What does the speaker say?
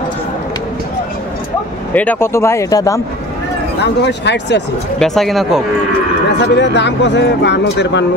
এটা কত ভাই? এটা দাম? দাম তো ভাই 60 চাচ্ছি। বেচা কিনা কম? বেচা কিনা দাম কত? 52 53।